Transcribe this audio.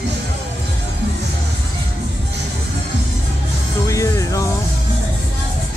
Souriez les gens.